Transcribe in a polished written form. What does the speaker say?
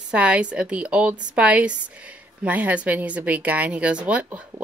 Size of the Old Spice. My husband, he's a big guy, and he goes, what?